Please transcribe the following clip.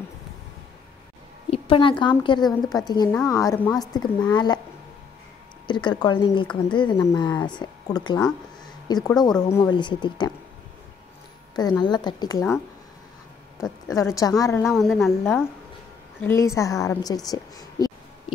இப்போ நான் காமிக்கிறது வந்து பார்த்திங்கன்னா 6 மாதத்துக்கு மேலே இருக்கிற குழந்தைங்களுக்கு வந்து இது நம்ம கொடுக்கலாம். இது கூட ஒரு ஓமவல்லி சேர்த்திக்கிட்டேன். இப்போ இதை நல்லா தட்டிக்கலாம். இப்போ அதோடய சாரெல்லாம் வந்து நல்லா ரிலீஸ் ஆக ஆரம்பிச்சிருச்சு.